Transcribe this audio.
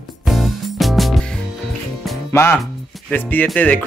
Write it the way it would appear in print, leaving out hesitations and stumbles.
Ma, despídete de